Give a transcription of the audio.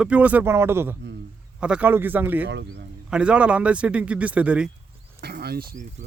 पिवळसरपणा वाटत होता. आता काळोखी चांगली आहे. काळोखी चांगली. आणि झाडाला अंदाज सेटिंग किती दिसतंय तरी? 80 प्लस.